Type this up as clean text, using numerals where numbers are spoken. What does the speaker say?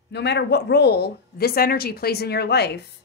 No matter what role this energy plays in your life,